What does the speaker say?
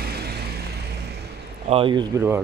A101 var.